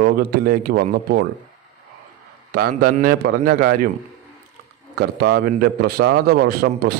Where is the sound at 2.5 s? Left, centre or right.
Right.